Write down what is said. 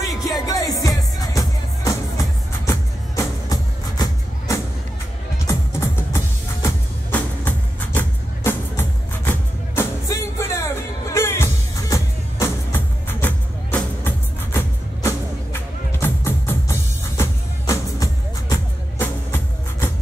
Enrique Iglesias. Sing for them. Do it.